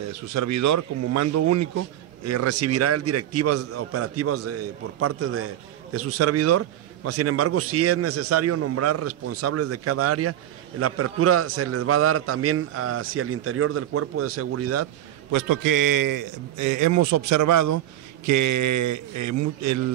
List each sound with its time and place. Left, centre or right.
0.1 s a man's voice: right
15.3 s a man's voice: right